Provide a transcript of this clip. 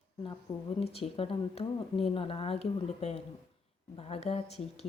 నా పువ్వుని చీకడంతో నేను అలాగే ఉండిపోయాను. బాగా చీకి.